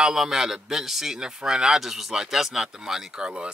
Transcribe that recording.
It had a bench seat in the front. I just was like, that's not the Monte Carlo I